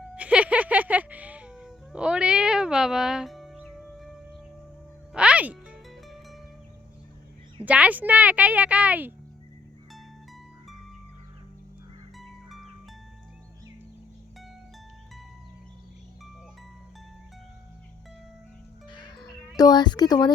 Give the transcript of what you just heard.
ওরে বাবা, ওই যাস না একাই একাই। তো আজকে তোমাদের।